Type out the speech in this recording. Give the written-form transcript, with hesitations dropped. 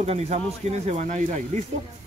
Organizamos quiénes se van a ir ahí, ¿listo?